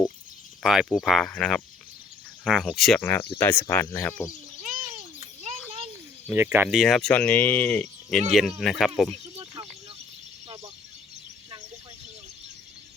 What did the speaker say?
พายภูผานะครับ ห้าหกเชือกนะครับอยู่ใต้สะพานนะครับผม บรรยากาศดีนะครับช่วงนี้ เย็นๆนะครับผม คือบ่เฒ่าเนาะ บ่ หนังบ่ค่อยเหี่ยว